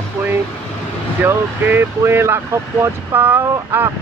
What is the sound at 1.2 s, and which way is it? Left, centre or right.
Speech, right.